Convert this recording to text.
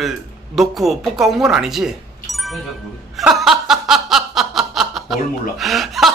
넣고 볶아온 건 아니지? 그건 제가 모르죠. 뭘 몰라?